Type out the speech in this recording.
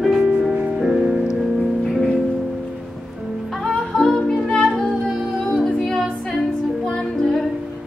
I hope you never lose your sense of wonder.